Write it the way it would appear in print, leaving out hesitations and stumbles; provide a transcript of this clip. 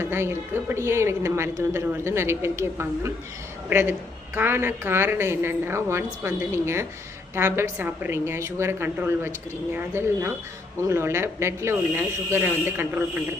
தான் இருக்குது. பட் ஏன் எனக்கு இந்த மாதிரி தொந்தரவு வருதுன்னு நிறைய பேர் கேட்பாங்க. பட் அதுக்கான காரணம் என்னென்னா, ஒன்ஸ் வந்து நீங்கள் டேப்லெட் சாப்பிட்றீங்க, சுகரை கண்ட்ரோல் வச்சுக்கிறீங்க, அதெல்லாம் உங்களோட ப்ளட்டில் உள்ள சுகரை வந்து கண்ட்ரோல் பண்ணுறது.